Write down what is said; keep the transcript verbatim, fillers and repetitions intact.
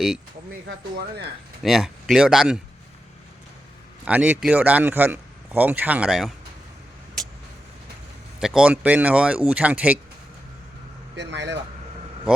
อีก ผมมีค่าตัวแล้วเนี่ย เนี่ยเกลียวดัน อันนี้เกลียวดันของของช่างอะไรเนาะแต่ก่อนเป็นของอูช่างเทค เปลี่ยนใหม่เลยป่ะ